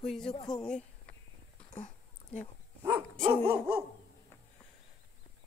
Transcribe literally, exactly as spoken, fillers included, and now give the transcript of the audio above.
Huizu khong e. Yang.